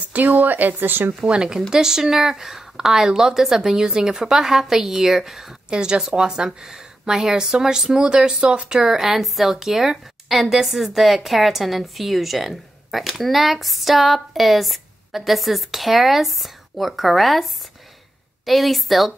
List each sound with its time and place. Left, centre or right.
0.1 s speech: right
1.2 s a woman's voice: centre